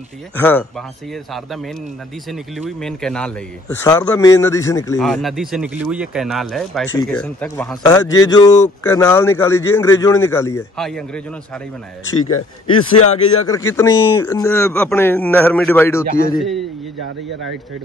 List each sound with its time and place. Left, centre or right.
0.4 s a man's voice: centre
12.1 s speech: left
13.5 s a man's voice: centre